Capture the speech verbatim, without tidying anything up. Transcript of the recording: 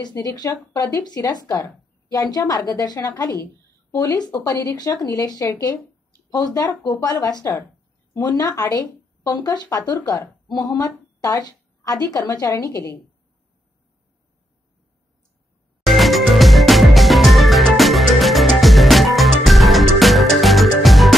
निरीक्षक प्रदीप सिरस्कर यांच्या मार्गदर्शनाखाली पोलीस उपनिरीक्षक निलेश शेळके, फौजदार गोपाल वास्टड, मुन्ना आडे, पंकज पातुरकर, मोहम्मद ताज आदी कर्मचाऱ्यांनी केले.